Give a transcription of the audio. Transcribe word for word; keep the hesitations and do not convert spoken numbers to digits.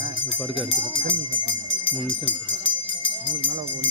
படுக்க எடுத்துட்டேன். மூணு நிமிஷம் எடுத்துட்டேன். உங்களுக்கு மேலே.